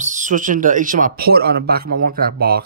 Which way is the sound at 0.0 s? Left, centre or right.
Right.